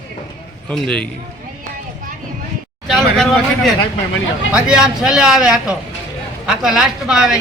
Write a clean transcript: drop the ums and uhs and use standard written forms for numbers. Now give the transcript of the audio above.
સમજાઈ ગયું. ચાલુ કરવાનું છે. પછી આમ છેલ્લે આવે, આ તો લાસ્ટમાં આવે.